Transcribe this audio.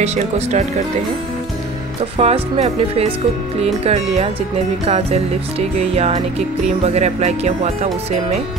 Facial को start करते हैं। तो फर्स्ट मैं अपने फेस को क्लीन कर लिया, जितने भी काजल, लिपस्टिक यानी कि क्रीम वगैरह अप्लाई किया हुआ था उसे मैं।